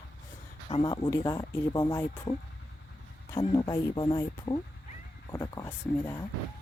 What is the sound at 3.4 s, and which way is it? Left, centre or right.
Speech, centre.